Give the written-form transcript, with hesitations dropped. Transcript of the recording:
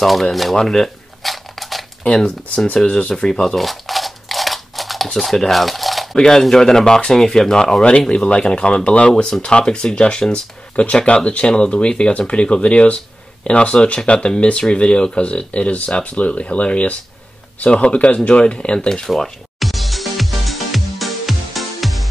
Solve it, and they wanted it. And since it was just a free puzzle, it's just good to have. If you guys enjoyed that unboxing, if you have not already, leave a like and a comment below with some topic suggestions. Go check out the channel of the week, they got some pretty cool videos. And also check out the mystery video because it is absolutely hilarious. So I hope you guys enjoyed, and thanks for watching.